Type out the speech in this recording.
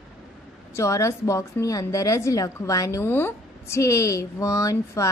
ચોરસ બોક્સની અંદર જ લખવાનું છે. 1.